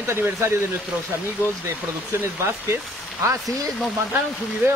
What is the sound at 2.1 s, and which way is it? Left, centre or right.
Speech, right.